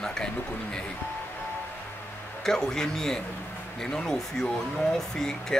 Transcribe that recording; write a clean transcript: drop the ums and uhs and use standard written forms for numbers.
Nakai nɔ ko ni nyɛhe. Kɛ ohe nii lɛ, ni nɔ ni ofeɔ, onyɛŋ ofee kɛ